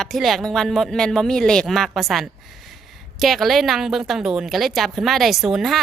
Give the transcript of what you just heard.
บที่แรกหนึ่งวันแม่นบ่มีเลขมักว่าซั่น แกก็เลยนั่งเบิ่งตั้งโดนก็เลยจับขึ้นมาได้